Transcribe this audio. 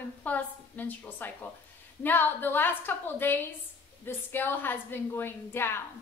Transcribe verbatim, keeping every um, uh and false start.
Plus menstrual cycle. Now, the last couple days, the scale has been going down.